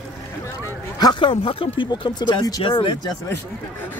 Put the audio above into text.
How come? How come people come to the beach early? Just late.